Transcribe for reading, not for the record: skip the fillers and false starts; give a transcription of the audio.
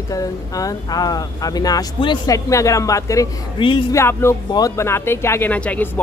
करण, अविनाश, पूरे सेट में अगर हम बात करें, रील्स भी आप लोग बहुत बनाते हैं, क्या कहना चाहिए इस?